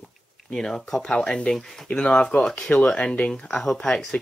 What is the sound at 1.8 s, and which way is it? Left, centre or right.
Speech, left.